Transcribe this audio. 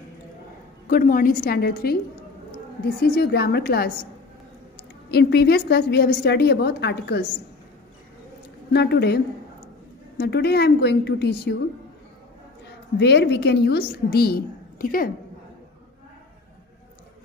Good morning, Standard 3. This is your grammar class. In previous class we have studied about articles. Now today I am going to teach you where we can use the. ठीक है?